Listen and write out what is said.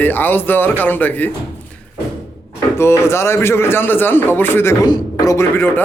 এই আওয়াজ দেওয়ার কারণটা কি। তো যারা এই বিষয়গুলি জানতে চান অবশ্যই দেখুন পুরোপুরি ভিডিওটা।